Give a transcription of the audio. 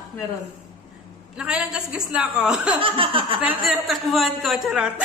Meron. Nakailang gasgas na ako. Pero tinatakbuhan ko, charot.